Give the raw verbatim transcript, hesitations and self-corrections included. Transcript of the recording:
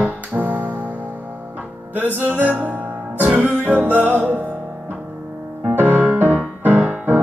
There's a limit to your love.